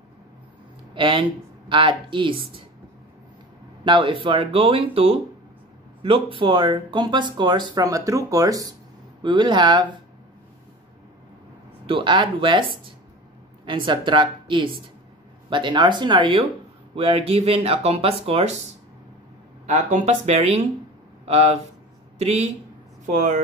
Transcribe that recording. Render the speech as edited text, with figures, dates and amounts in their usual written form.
and add east. Now, if we are going to look for compass course from a true course, we will have to add west and subtract east. But in our scenario, we are given a compass course, a compass bearing of 3, 4.